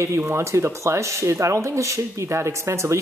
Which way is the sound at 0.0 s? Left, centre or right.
Right.